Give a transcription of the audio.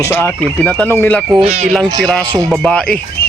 Sa akin, tinatanong nila kung ilang pirasong babae.